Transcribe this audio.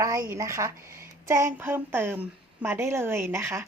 นะคะ แจ้งเพิ่มเติมมาได้เลยนะคะ